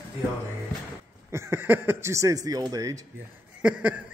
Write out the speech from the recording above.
The old age. Did you say it's the old age? Yeah.